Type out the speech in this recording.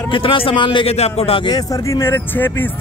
कितना सामान ले गए थे आपको उठा के? ये सर जी मेरे 6 पीस।